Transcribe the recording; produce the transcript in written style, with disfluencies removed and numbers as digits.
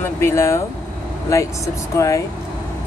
Below, like, subscribe.